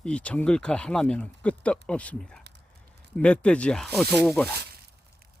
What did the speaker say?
이 정글칼 하나면 끄떡 없습니다. 멧돼지야, 어서 오거라.